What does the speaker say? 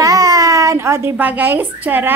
O, diba guys? Charan.